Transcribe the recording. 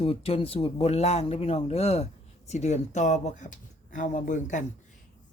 สูตรชนสูตรบนล่างเด้อพี่น้องเด้อสิเดินต่อบ่ครับเอามาเบิ่งกัน